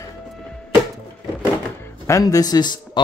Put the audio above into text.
And this is